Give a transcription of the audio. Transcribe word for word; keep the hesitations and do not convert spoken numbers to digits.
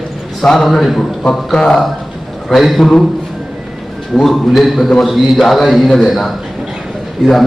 Sir అన్నాడు ఇప్పుడు పక్కా రైతులు, ఊరు విలేజ్ పెద్ద మనిషి, ఈ జాగా ఈయనదేనా, ఇది?